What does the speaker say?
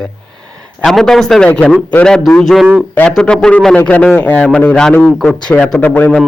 এমন অবস্থায় দেখেন এরা দুইজন এতটা পরিমাণ এখানে মানে রানিং করছে, এতটা পরিমাণ।